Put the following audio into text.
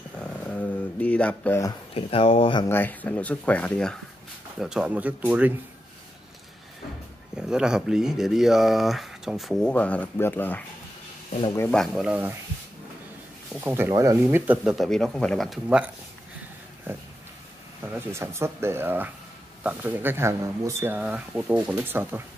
Đi đạp thể thao hàng ngày rèn luyện sức khỏe thì lựa chọn một chiếc Touring rất là hợp lý để đi trong phố, và đặc biệt là đây là một cái bản gọi là cũng không thể nói là limited được, tại vì nó không phải là bản thương mại. Đấy. Nó chỉ sản xuất để tặng cho những khách hàng mua xe ô tô của Lexus thôi.